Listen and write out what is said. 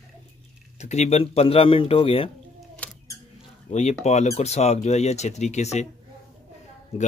तकरीबन 15 मिनट हो गए हैं और ये पालक और साग जो है ये अच्छे तरीके से।